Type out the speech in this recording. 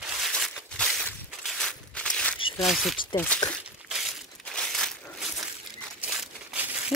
Și vreau să citesc.